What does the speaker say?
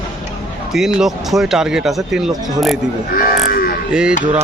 3 লক্ষই target আছে, 3 লক্ষ হলেই দিবে এই জোড়া।